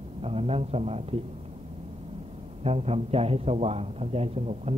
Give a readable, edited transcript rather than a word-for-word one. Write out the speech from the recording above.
เอานั่งสมาธิ นั่งทำใจให้สว่างทำใจให้สงบก็